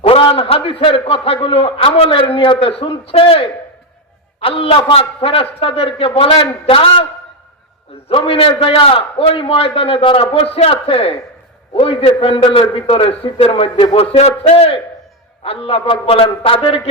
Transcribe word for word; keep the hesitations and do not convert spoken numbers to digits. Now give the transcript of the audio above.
কোরআন হাদিসের কথাগুলো আমলের নিয়তে শুনছে। আল্লাহ পাক ফেরেশতাদেরকে বলেন, যাও জমিনে যাইয়া ওই ময়দানে যারা বসে আছে, ওই যে প্যান্ডেলের ভিতরে শীতের মধ্যে বসে আছে, আল্লাহ পাক বলেন তাদেরকে।